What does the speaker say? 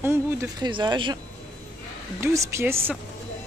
Embout de fraisage 12 pièces.